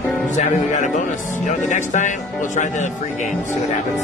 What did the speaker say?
Just happy we got a bonus. You know, the next time we'll try the free game, see what happens.